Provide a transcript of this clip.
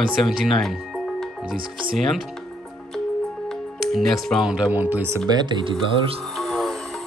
0.79 this coefficient. Next round I want to place a bet, $80.